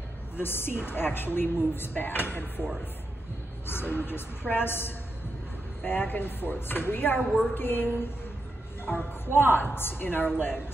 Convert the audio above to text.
The seat actually moves back and forth. So you just press back and forth. So we are working our quads in our legs.